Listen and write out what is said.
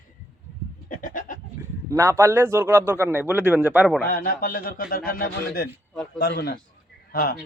না পারলে জোর করার দরকার নেই, বলে দিবেন যে পারবো না। হ্যাঁ, না পারলে দরকার নাই, বলে দেন পারবো না। হ্যাঁ।